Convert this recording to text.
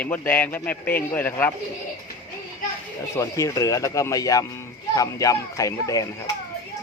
มดแดงและแม่เป้งด้วยนะครับ แล้วส่วนที่เหลือแล้วก็มายำทำยำไข่มดแดงนะครับ